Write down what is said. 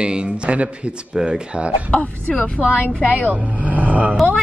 Jeans and a Pittsburgh hat. Off to a flying fail. All